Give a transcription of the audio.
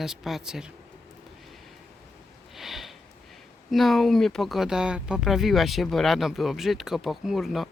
Na spacer. No, u mnie pogoda poprawiła się, bo rano było brzydko, pochmurno.